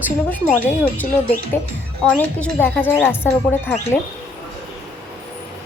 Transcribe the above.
ছিল, বেশ মজাই হচ্ছিলো দেখতে। অনেক কিছু দেখা যায় রাস্তার ওপরে থাকলে।